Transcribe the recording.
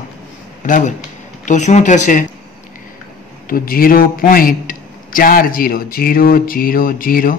બરાબર? તો શું થશે? તો 0.40000.